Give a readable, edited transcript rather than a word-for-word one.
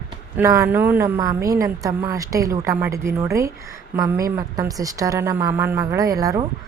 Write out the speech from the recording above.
ನಾನು, ನಮ್ಮ ಮಾಮಿ, ನಮ್ಮ ತಮ್ಮ ಅಷ್ಟೇ ಇಲ್ಲಿ ಊಟ ಮಾಡಿದ್ವಿ ನೋಡ್ರಿ. ಮಮ್ಮಿ ಮತ್ತು ನಮ್ಮ ಸಿಸ್ಟರ, ನಮ್ಮ ಮಾಮನ ಮಗಳು ಎಲ್ಲರೂ.